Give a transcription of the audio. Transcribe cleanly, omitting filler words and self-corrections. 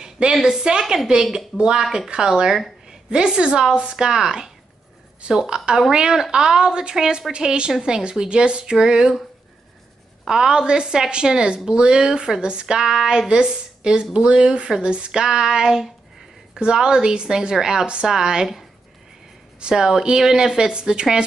Then the second big block of color, this is all sky. So around all the transportation things we just drew, all this section is blue for the sky. This is blue for the sky, because all of these things are outside. So even if it's the